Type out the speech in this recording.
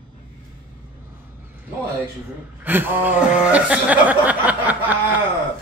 No, I asked you for.